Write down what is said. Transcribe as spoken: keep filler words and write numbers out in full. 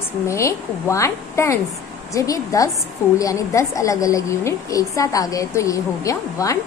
Make one tens. जब ये दस फूल यानी दस अलग अलग यूनिट एक साथ आ गए तो ये हो गया वन।